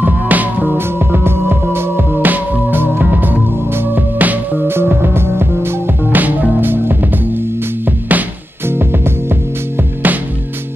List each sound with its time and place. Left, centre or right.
0.0 s music: right
0.7 s music: right
8.6 s music: right
10.0 s music: right